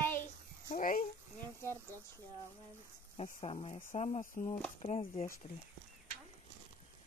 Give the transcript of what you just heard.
Oi. Asamas, nu, spręs dėžtelę.